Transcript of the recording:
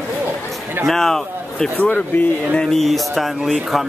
Now, if you were to be in any Stan Lee comic